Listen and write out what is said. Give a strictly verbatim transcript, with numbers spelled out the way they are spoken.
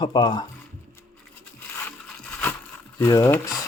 Опа. Так.